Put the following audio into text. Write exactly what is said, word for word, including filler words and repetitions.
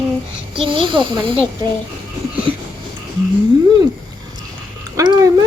กินนี่หกเหมือนเด็กเลย อืม อร่อยมาก